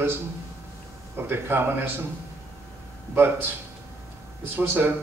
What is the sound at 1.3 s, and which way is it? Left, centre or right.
Speech, right.